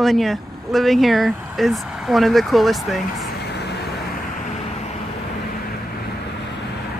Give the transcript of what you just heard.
Telling you, living here is one of the coolest things.